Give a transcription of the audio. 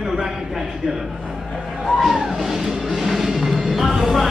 Racket Cat together. On the